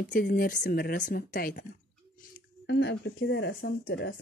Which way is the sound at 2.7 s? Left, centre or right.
Left.